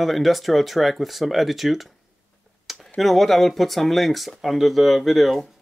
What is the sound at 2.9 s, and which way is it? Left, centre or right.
Speech, centre.